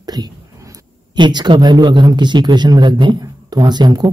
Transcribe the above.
3। H का value अगर हम किसी इक्वेशन में रख दें तो वहां से हमको